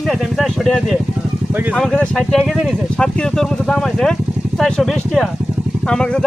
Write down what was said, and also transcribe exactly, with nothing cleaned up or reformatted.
আমি চারশো টাকা দিয়ে, আমার কাছে ষাট টাকা কেজি নিছে। সাত কেজি তরমুজের দাম আছে চারশো বিশ টাকা, আমার কাছে।